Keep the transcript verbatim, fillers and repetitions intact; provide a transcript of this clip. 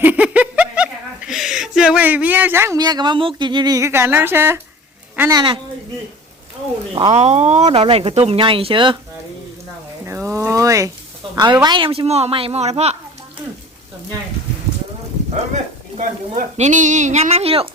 เชื่อไว้เมียช่างเมียก็มามุกกินอยู่นี่คือกันแล้วเชื่อ อันนั้นน่ะ อ๋อเราเลยก็ต้มใหญ่เชื่อ โอ้ยเอาไว้นำชิหม้อใหม่หม้อแล้วพ่อ ต้มใหญ่ เอาแม่กินก่อนอยู่มือ นี่นี่ยำมาพี่ลูก